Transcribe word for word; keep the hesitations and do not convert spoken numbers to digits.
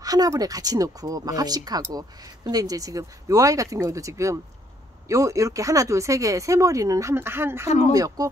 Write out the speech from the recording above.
하나분에 같이 넣고 막 네. 합식하고. 근데 이제 지금 요 아이 같은 경우도 지금 요 이렇게 하나 둘 세 개 세 머리는 한 한 한 한 몸이었고.